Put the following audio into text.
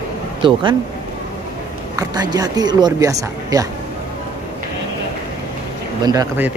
Tuh kan, Kertajati luar biasa ya. Bandara Kertajati.